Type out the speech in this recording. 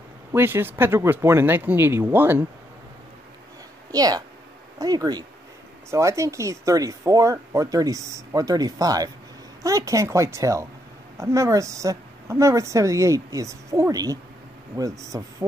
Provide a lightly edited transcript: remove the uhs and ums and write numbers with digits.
Which is Patrick was born in 1981. Yeah, I agree. So I think he's 34 or 30 or 35. I can't quite tell. I remember 78 is 40, with so.